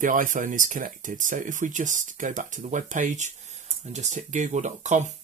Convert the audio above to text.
the iPhone is connected. So if we just go back to the web page and just hit google.com.